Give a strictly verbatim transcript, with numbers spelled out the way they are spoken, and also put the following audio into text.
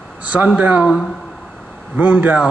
Sundown, moondown.